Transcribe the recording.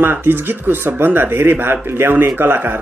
तीजगीतको सबभन्दा धेरै भाग ल्याउने कलाकार।